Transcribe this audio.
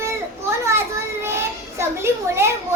कोण वाजवेल रे? सगळी मुले.